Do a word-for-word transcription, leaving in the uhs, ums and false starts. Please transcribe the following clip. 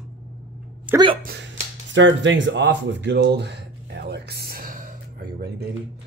Here we go. Starting things off with good old Alex. Are you ready, baby?